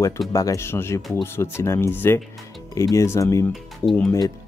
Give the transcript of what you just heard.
Wè tout bagay chanje pou ou soti nan mizè, ebyen zanmi m, ou mèt.